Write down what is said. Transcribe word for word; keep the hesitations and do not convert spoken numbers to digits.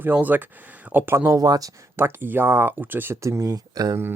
Obowiązek opanować, tak i ja uczę się tymi.